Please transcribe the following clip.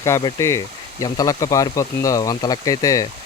కాబట్టి ఎంత లక్క పారిపోతుందో అంత లక్క అయితే.